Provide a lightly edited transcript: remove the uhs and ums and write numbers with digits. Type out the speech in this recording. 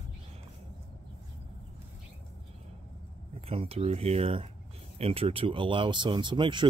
Come through here, enter to allow sun. So make sure